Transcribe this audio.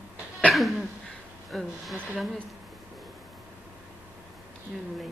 Nu. Mă scuzați, nu este. Nu e un ulei.